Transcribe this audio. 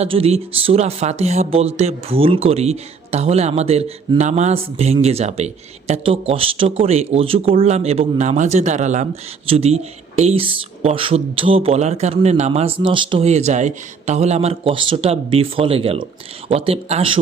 যদি সূরা ফাতিহা বলতে ভুল করি তাহলে আমাদের নামাজ ভেঙে যাবে। এত কষ্ট করে অজু করলাম এবং নামাজে দাঁড়ালাম, যদি এই অশুদ্ধ বলার কারণে নামাজ নষ্ট হয়ে যায় তাহলে আমার কষ্টটা বিফলে গেল। অতএব আসুন।